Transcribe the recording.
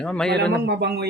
Oh, mayroon Malamang mabango.